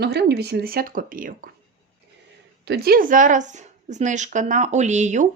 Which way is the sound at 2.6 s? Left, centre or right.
Right.